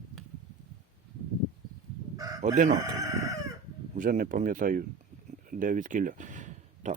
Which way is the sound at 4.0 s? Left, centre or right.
Right.